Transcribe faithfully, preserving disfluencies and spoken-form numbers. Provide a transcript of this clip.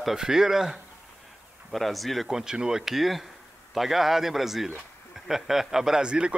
Quarta-feira, Brasília continua aqui. Tá agarrada, hein, Brasília? A Brasília.